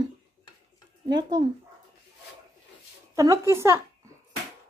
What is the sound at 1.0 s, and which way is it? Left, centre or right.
Speech, centre.